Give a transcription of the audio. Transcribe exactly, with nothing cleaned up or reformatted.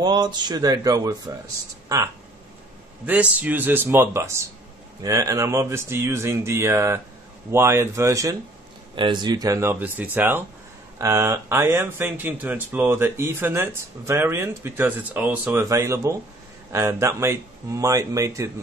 What should I go with first? Ah, this uses Modbus. Yeah, and I'm obviously using the uh, wired version, as you can obviously tell. Uh, I am thinking to explore the Ethernet variant because it's also available, and that might, might make it